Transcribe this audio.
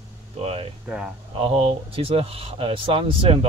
对。对啊。然后其实三线的。